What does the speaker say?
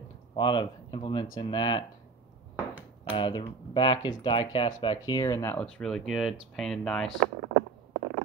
A lot of implements in that. The back is die cast back here, and that looks really good. It's painted nice.